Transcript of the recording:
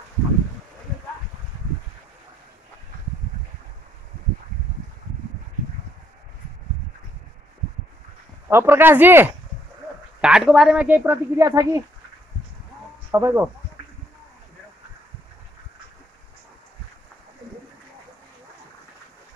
प्रकाशजी, घाटको बारेमा केही प्रतिक्रिया छ कि तपाईँको?